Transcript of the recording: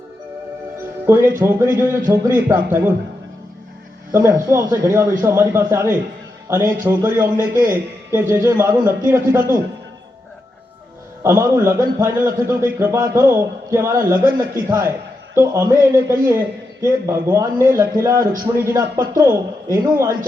કોઈને છોકરી જોઈએ તો છોકરી પ્રાપ્ત થાય. બોલ, તમને હસવું આવશે. ઘણી વાર વૈષ્ણવ અમારી પાસે આવે અને છોકરીઓ અમને કહે કે જે જે મારું નક્કી નથી થતું, અમારું લગ્ન ફાઇનલ નથી થતું, કંઈ કૃપા કરો કે અમારા લગ્ન નક્કી થાય. તો અમે એને કહીએ કે ભગવાનને લખેલા રૂક્ષ્મણીજીના પત્રો, એનું વાંચન.